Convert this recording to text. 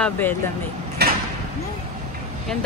Grabe, lamig. Ganda.